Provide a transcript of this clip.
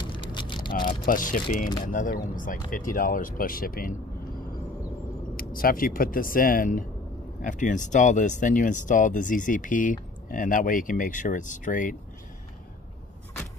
Plus shipping. Another one was like $50 plus shipping. So after you put this in, after you install this, then you install the ZZP, and that way you can make sure it's straight.